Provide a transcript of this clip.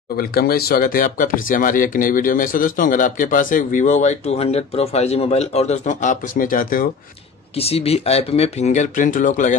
तो welcome guys, स्वागत है आपका फिर से हमारी एक नई वीडियो में। सो दोस्तों, अगर आपके पास है Vivo Y200 Pro 5G mobile और दोस्तों आप उसमें चाहते हो किसी भी ऐप में फिंगरप्रिंट लॉक लगाना।